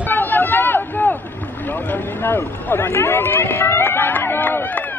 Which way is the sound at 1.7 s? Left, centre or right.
Left.